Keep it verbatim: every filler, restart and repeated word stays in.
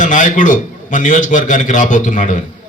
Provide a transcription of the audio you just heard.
నాయకుడు మన నియోజకవర్గానికి రాబోతున్నాడు అని.